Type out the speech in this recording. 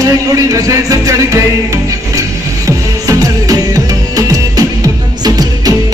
कुड़ी नशे से चढ़ गई।